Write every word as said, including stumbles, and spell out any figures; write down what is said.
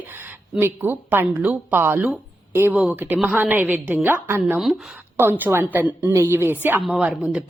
మీకు పండ్లు, పాలు ఏవో ఒకటి మహానైవేద్యంగా అన్నం కొంచెం అంత నెయ్యి వేసి అమ్మవారి ముందు.